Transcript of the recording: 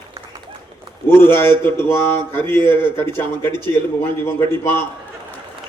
ஊறுகாயை தொட்டுக்குவான், கறியை கடிச்சு அவன் கடிச்சு எலும்பு வாங்கி இவன் கடிப்பான்.